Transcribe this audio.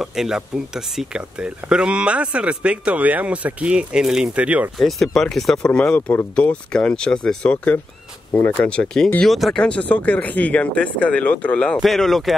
En la Punta Zicatela. Pero más al respecto, veamos aquí en el interior. Este parque está formado por dos canchas de soccer. Una cancha aquí y otra cancha de soccer gigantesca del otro lado. Pero lo que